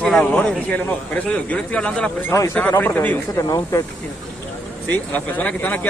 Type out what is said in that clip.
No sé si él o no. Por eso yo le estoy hablando a las personas que están No, dice que no, porque dice que no es usted. Sí, a las personas que están aquí.